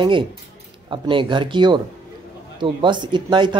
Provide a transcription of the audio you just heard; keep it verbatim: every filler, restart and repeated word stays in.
अपने घर की ओर। तो बस इतना ही था।